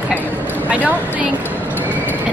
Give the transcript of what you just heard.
Okay, I don't think